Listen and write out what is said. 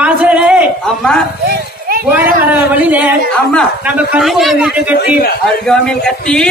வாசலே அம்மா போற வர வழியில அம்மா நம்ம கல்லு வீட்டை கட்டி அருகாமையில் கட்டி.